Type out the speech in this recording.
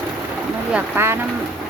มาเลือกปลานำ